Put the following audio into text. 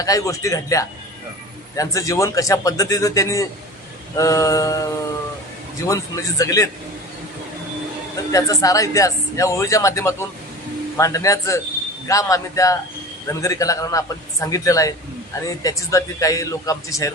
काही गोष्टी घडल्या, त्यांचं जीवन कशा पद्धतीनं त्यांनी जीवन म्हणजे जगलेत, तर त्याचा सारा इतिहास या ओळीच्या माध्यमातून मांडण्याचं काम आम्ही त्या धनगरी कलाकारांना आपण सांगितलेलं आहे. आणि त्याचीसुद्धा ती काही लोक आमचे शाहीर.